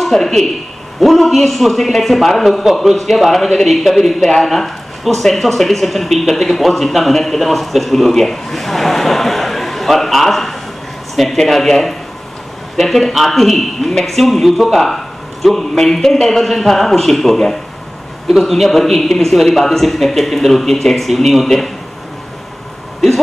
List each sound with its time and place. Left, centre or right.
0.0 s a man's voice: centre